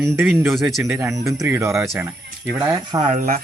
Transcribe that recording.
രണ്ട് വിൻഡോസ് വെച്ചിട്ടുണ്ട്, രണ്ടും 3 ഡോറാ വെച്ചാണ്. ഇവിടെ ഹാളിലെ.